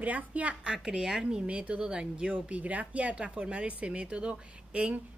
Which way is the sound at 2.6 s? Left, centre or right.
Right.